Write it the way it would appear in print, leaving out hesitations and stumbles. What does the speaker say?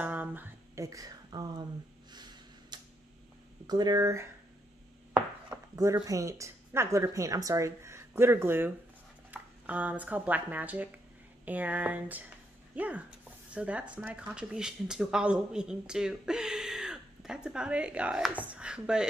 Some glitter paint, not glitter paint, I'm sorry, glitter glue. It's called Black Magic. And yeah, so that's my contribution to Halloween too. That's about it, guys. But